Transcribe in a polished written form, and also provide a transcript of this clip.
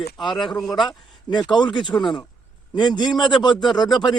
6 ఎకరం కూడా నేను కౌలుకి ఇచ్చుకున్నాను. నేను దీని మీదే బతుకుతున్నాను, రెండో పని.